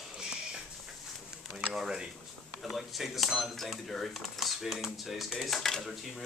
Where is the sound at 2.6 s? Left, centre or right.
Centre.